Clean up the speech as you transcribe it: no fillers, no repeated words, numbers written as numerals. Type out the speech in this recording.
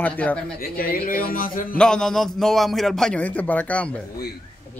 A tirar. Es que ahí lo íbamos a hacer. No, no, no, no vamos a ir al baño, vente para acá, hombre. Uy.